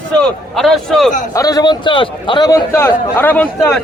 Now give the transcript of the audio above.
1800, 1850, 1850, 1850।